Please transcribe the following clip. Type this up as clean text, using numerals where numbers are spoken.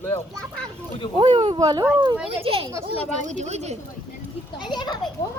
ওই ওই বল, ওই। ওই যে, ওই যে, ওই যে, ওই যে। এই যে এভাবে।